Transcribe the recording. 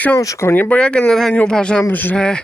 Książką, nie? Bo ja generalnie uważam, że